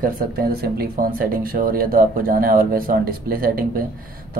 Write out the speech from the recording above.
कर सकते हैं। तो simply phone setting show हो रही है, तो आपको जाना है always on display setting पे। तो